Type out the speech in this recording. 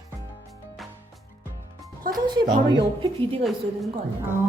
화장실 바로 나무? 옆에 비데가 있어야 되는 거 아니야?